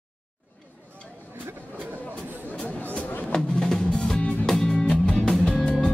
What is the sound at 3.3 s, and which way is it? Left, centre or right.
Music, centre.